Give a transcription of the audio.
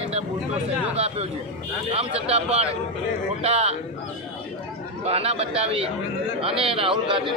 અંદર પૂરતો સહયોગ આપ્યો છે. આમ છતાં પણ ખોટા બહાના બતાવી અને રાહુલ ગાંધી.